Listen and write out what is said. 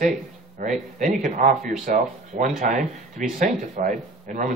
Saved. All right? Then you can offer yourself one time to be sanctified in Romans.